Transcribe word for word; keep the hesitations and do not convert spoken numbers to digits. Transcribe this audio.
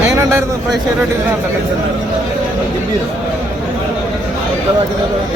എങ്ങനെ ഉണ്ടായിരുന്നു പ്രേക്ഷകരോട് ഇരുന്ന് കണ്ടിട്ട്?